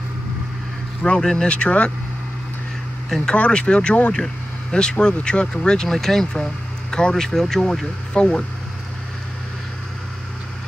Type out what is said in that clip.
Rode in this truck in Cartersville, Georgia. This is where the truck originally came from, Cartersville, Georgia, Ford.